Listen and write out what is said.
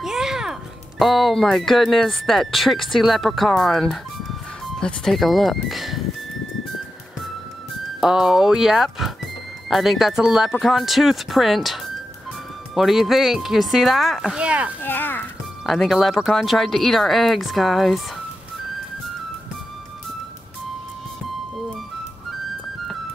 Yeah. Oh my goodness, that tricksy leprechaun. Let's take a look. Oh, yep. I think that's a leprechaun tooth print. What do you think? You see that? Yeah. Yeah. I think a leprechaun tried to eat our eggs, guys. Ooh.